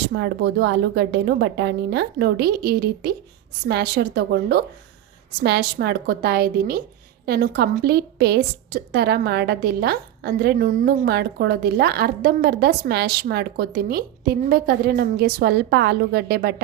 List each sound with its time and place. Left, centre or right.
0.0 s a woman's voice: right